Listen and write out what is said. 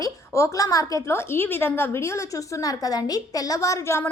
ఓక్లా మార్కెట్లో ఈ విధంగా వీడియోలో చూస్తున్నారు కదండి, తెల్లవారుజామున.